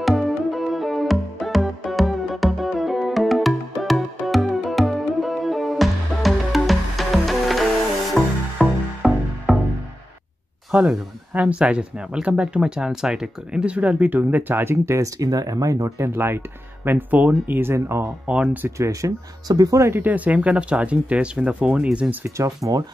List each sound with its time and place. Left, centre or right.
0.0 s music: centre
10.7 s speech: centre; by 18.1 s right
18.2 s speech: centre
18.8 s speech: right
19.9 s speech: right
22.4 s speech: right